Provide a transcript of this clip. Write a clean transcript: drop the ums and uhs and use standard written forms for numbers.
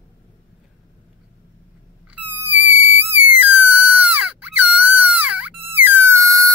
(no speech)